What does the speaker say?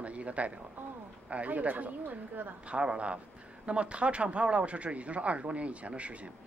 的一个代表。哦，哎，一个代表作。唱英文歌的。 Power Love。那么他唱 Power Love 这已经是20多年以前的事情。